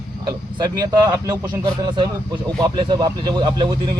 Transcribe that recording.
Hello साहेब, मी आता आपल्या उपोषण करताना साहेब, आपल्या साहेब, आपल्या वतीने.